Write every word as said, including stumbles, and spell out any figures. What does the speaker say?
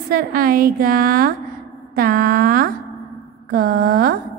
आएगा ता क।